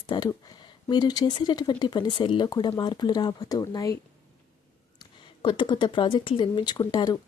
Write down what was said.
మీరు చేసేటటువంటి పని శైలిలో కూడా మార్పులు రాబోతూ ఉన్నాయి. కొత్త కొత్త ప్రాజెక్టులు నిర్మించుకుంటారు.